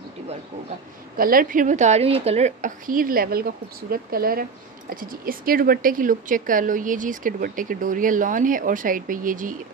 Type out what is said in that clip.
बूटी वर्क होगा। कलर फिर बता रही हूँ, ये कलर अखीर लेवल का खूबसूरत कलर है। अच्छा जी, इसके दुपट्टे की लुक चेक कर लो। ये जी इसके दुपट्टे के डोरिया लॉन है और साइड पे ये जी।